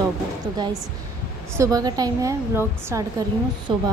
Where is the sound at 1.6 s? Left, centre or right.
Centre.